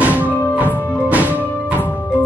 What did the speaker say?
(no speech)